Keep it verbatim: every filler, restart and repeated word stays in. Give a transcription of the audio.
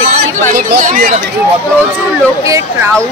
দেখতেই পাচ্ছ প্রচুর লোকের ক্রাউড।